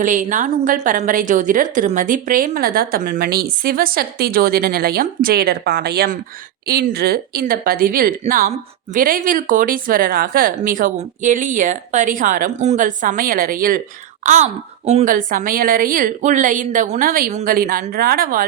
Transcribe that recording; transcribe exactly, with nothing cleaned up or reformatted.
நான் உங்கள் பரம்பரை ஜோதிடர் திருமதி பிரேமலதா தமிழ்மணி, சிவசக்தி ஜோதிட நிலையம், ஜேடர்பாளையம். இன்று இந்த பதிவில் நாம் விரைவில் கோடீஸ்வரராக மிகவும் எளிய பரிகாரம் உங்கள் சமையலறையில். ஆம், உங்கள் சமையலறையில் உள்ள இந்த உணவை உங்களின் அன்றாட வாழ்.